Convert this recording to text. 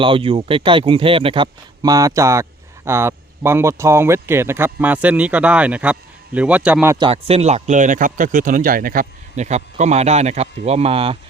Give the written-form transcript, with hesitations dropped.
เราอยู่ใกล้ๆกรุงเทพนะครับ มาจาก บางบัวทองเวสเกตนะครับ มาเส้นนี้ก็ได้นะครับ หรือว่าจะมาจากเส้นหลักเลยนะครับ ก็คือถนนใหญ่นะครับนะครับ ก็มาได้นะครับ ถือว่ามา